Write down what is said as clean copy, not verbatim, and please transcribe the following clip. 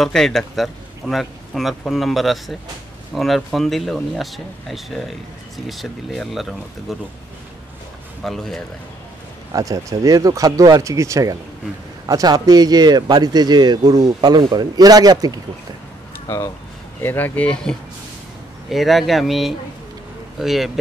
সরকারি ডাক্তার, ওনার phone number আছে, ওনার phone দিলে উনি আসে, এসে চিকিৎসা দিলে আল্লাহর রহমতে গরু ভালো হয়ে যায়। আচ্ছা আচ্ছা, যেহেতু খাদ্য আর চিকিৎসা গেল। আচ্ছা, আপনি এই যে বাড়িতে যে গরু পালন করেন, এর আগে আপনি কি করতেন? ও, এর আগে আমি ওই।